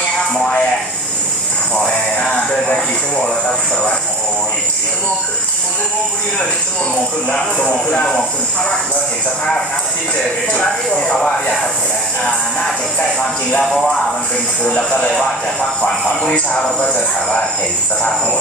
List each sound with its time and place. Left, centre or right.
0.3 s music: centre
2.7 s speech: centre
7.2 s speech: left
11.1 s speech: centre
14.8 s speech: centre